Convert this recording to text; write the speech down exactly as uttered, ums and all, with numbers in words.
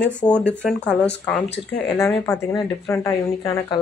Four different colours காமிச்சிருக்கேன். எல்லாமே பார்த்தீங்கன்னா டிஃப்ரெண்ட்டாக யூனிக்கான கலர்.